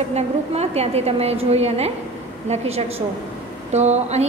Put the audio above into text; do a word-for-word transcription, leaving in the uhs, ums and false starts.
ગ્રુપમાં, ત્યાંથી તમે જોઈ અને લખી શકશો. તો અહીં.